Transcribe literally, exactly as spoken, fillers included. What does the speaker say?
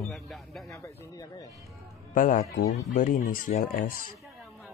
Pelaku berinisial S.